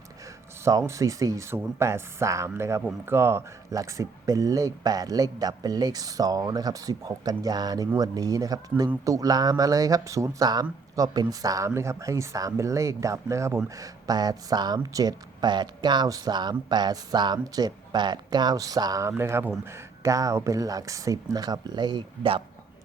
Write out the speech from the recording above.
244083 นะครับผมก็หลัก 10 เป็นเลข 8 เลขดับเป็นเลข 2 นะครับ 16 กันยาในงวดนี้นะครับ 1 ตุลามาเลยครับ 03 ก็เป็น 3 นะครับ ให้ 3 เป็นเลขดับนะครับผม 8 3 7 8 9 3 8 3 7 8 9 3 นะครับผม 9 เป็นหลัก 10 นะครับ เลขดับ